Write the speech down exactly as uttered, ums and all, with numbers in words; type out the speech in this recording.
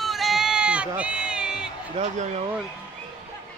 Gracias, mi amor.